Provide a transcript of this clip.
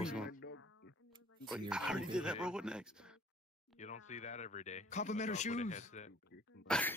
Wait, I already did that, bro. What next? You don't see that every day. Compliment her shoes.